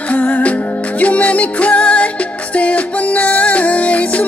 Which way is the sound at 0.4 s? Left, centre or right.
Left.